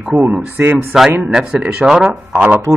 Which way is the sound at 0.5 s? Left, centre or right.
Right.